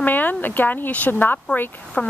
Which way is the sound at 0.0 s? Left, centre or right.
Left.